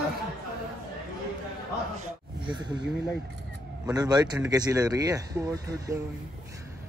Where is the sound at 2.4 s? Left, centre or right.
Centre.